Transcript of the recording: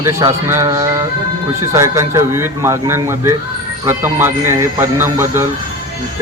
शासना कृषी सहाय्यकांच्या विविध मागण्यांमध्ये प्रथम मागणी आहे पदनाम बदल.